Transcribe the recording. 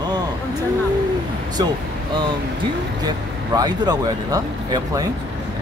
엄청나. So, do you get ride라고 해야 되나? Airplane?